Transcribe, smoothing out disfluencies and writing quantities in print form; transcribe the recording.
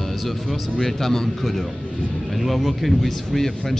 The first real-time encoder. And we are working with three French